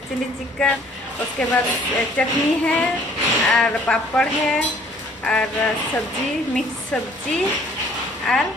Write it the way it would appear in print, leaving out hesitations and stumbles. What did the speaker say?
Chilli chicken, उसके बाद चटनी है और पापड़ है और सब्जी, मिक्स सब्जी और।